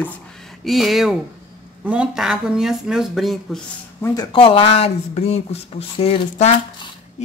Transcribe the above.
E eu montava meus brincos, colares, brincos, pulseiras, tá?